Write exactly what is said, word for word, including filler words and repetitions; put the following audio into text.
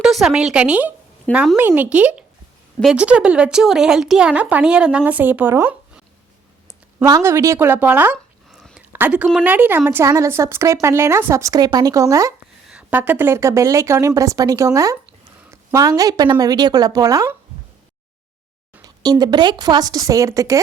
To சமையல் கனி. நம்ம இன்னைக்கு வெஜிடபிள் வச்சு ஒரு ஹெல்த்தியான பணியாரம் தாங்க செய்ய போகிறோம். வாங்க வீடியோக்குள்ளே போகலாம். அதுக்கு முன்னாடி நம்ம சேனலை சப்ஸ்கிரைப் பண்ணலைன்னா சப்ஸ்கிரைப் பண்ணிக்கோங்க. பக்கத்தில் இருக்க பெல் ஐக்கானையும் ப்ரெஸ் பண்ணிக்கோங்க. வாங்க இப்போ நம்ம வீடியோக்குள்ளே போகலாம். இந்த பிரேக்ஃபாஸ்ட் செய்கிறதுக்கு.